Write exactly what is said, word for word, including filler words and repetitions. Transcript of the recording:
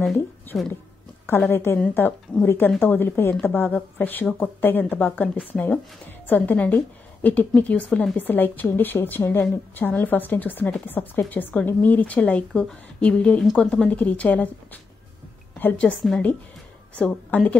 చూడండి కలర్ అయితే ఎంత మురికంతా వదిలిపోయి ఎంత బాగా ఫ్రెష్గా కొత్తగా ఎంత బాగా కనిపిస్తున్నాయో. సో అంతేనండి. ఈ టిప్ మీకు యూస్ఫుల్ అనిపిస్తే లైక్ చేయండి, షేర్ చేయండి. And channel first time చూస్తున్నట్టయితే సబ్స్క్రైబ్ చేసుకోండి. మీరు ఇచ్చే లైక్ ఈ వీడియో ఇంకొంతమందికి రీచ్ అయ్యేలా హెల్ప్ చేస్తుందండి. సో అందుకే.